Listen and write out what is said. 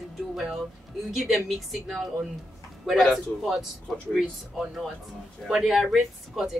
Do well. It will give them mixed signal on whether to cut rates or not. Yeah. But there are rates cut.